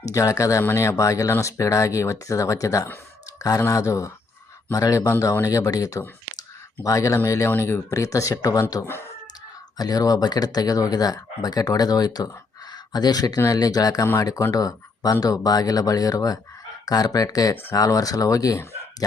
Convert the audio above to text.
ಜಳಕದ ಮನೆಯ ಬಾಗಿಲನ್ನು ಸ್ಪೀಡಾಗಿ ಒತ್ತಿದ. ಕಾರಣ ಅದು ಮರಳಿ ಬಂದು ಅವನಿಗೇ ಬಡಿಯಿತು. ಬಾಗಿಲ ಮೇಲೆ ಅವನಿಗೆ ವಿಪರೀತ ಸಿಟ್ಟು ಬಂತು. ಅಲ್ಲಿರುವ ಬಕೆಟ್ ತೆಗೆದು ಒಗೆದ. ಬಕೆಟ್ ಒಡೆದು ಹೋಯಿತು. ಅದೇ ಸಿಟ್ಟಿನಲ್ಲಿ ಜಳಕ ಮಾಡಿಕೊಂಡು ಬಂದು ಬಾಗಿಲ ಬಳಿಯಿರುವ ಕಾರ್ಪೆಟ್ಗೆ ಕಾಲೊರೆಸಲು ಹೋಗಿ.